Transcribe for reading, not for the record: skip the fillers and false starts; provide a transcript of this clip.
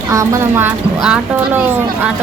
మనం ఆటోలో.